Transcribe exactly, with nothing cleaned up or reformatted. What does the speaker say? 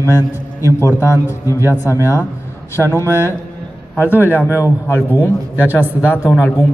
Important din viața mea, și anume al doilea meu album, de această dată un album.